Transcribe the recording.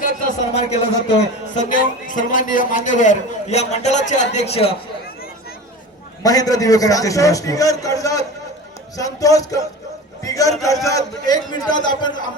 सन्मान केला जातोय. सन्माननीय मान्यवर या मंडळाचे अध्यक्ष महेंद्र दिवेकर यांच्या शुभ हस्ते. संतोष टिगर कर्जत, संतोष टिगर कर्जत, एक मिनिटात आपण.